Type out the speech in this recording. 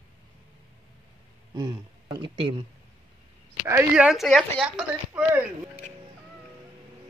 Ang itim. Ayan, saya-saya ko na, Pearl.